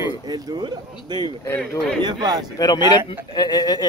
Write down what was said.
El duro, dime. El duro. Y es fácil. Pero miren,